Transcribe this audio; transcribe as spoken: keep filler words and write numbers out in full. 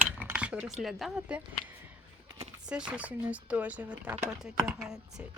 що розглядати. Це щось у нас теж отак от одягається.